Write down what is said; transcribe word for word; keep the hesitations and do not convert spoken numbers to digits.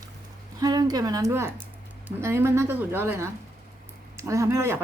ให้เล่นเกมอันนั้นด้วย อันนี้มันน่าจะสุดยอดเลยนะ มันจะทำให้เราอยากไป